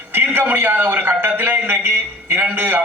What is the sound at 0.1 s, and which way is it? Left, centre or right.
A man's voice, right.